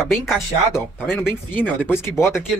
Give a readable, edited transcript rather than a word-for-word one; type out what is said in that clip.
Tá bem encaixado, ó. Tá vendo? Bem firme, ó. Depois que bota aqui, ele